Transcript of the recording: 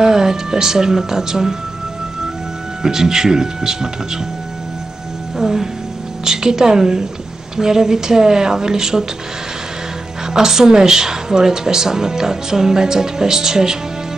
Այդպես էր մտածում։ Բայց ինչի էր այդպես մտածում։ Չգիտեմ, երևի թե ավելի շուտ ասում էր, որ այդպես է մտածում, բայց այդպես չէր։